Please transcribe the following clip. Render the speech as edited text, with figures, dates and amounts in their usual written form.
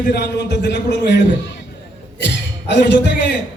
ಅನ್ನುವಂಥದ್ದನ್ನ ಕೂಡ ಹೇಳಬೇಕು. ಅದರ ಜೊತೆಗೆ.